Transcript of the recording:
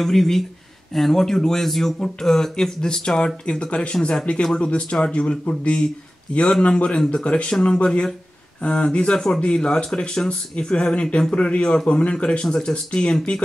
Every week. And what you do is you put, if the correction is applicable to this chart, you will put the year number and the correction number here. These are for the large corrections. If you have any temporary or permanent corrections such as T and P.